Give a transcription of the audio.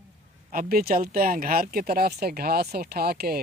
अभी चलते हैं घर की तरफ से घास उठा के।